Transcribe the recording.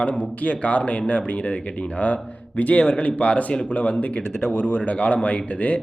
முக்கிய காரணம் என்ன அப்படிங்கிறத கேட்டிங்கன்னா, விஜய் அவர்கள் இப்போ அரசியலுக்குள்ளே வந்து கிட்டத்தட்ட ஒரு வருட காலம் ஆகிட்டது.